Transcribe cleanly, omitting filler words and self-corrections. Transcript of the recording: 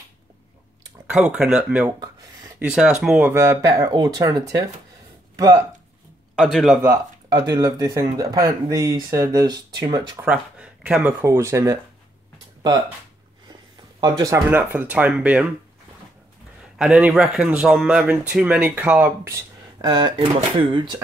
Coconut milk. He said that's more of a better alternative. But I do love that. I do love the thing that apparently he said there's too much crap chemicals in it. But I'm just having that for the time being. And then he reckons I'm having too many carbs in my foods.